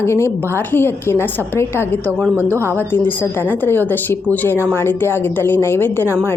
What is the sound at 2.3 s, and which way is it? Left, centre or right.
Speech, right.